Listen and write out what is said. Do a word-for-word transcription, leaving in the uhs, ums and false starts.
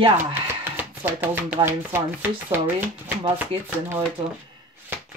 Ja, zweitausenddreiundzwanzig, sorry. Um was geht's denn heute?